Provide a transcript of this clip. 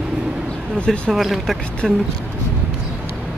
Разрисовали вот так стену.